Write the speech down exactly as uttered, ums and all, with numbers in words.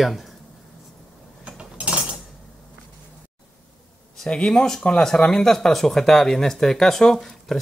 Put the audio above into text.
Seguimos con las herramientas para sujetar y en este caso